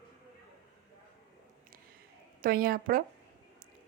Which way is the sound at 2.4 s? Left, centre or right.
Right.